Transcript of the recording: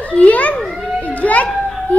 Red.